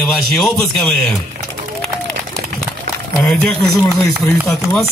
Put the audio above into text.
Ваші оплесками. Дякую за можливість привітати вас.